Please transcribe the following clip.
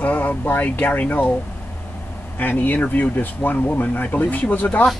By Gary Null, and he interviewed this one woman. I believe she was a doctor.